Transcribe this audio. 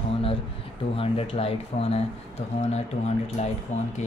Honour 200 light phone है। तो Honor 200 light phone की।